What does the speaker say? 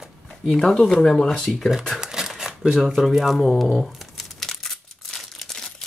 Intanto troviamo la secret, poi se la troviamo.